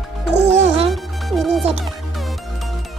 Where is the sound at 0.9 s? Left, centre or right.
Centre.